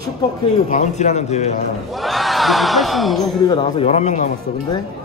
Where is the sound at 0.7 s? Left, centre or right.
Centre.